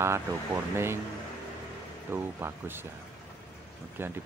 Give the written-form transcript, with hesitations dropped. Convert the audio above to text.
Dokorning itu bagus ya. Kemudian di